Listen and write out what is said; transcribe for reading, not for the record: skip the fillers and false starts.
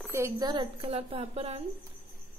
Take the red color paper and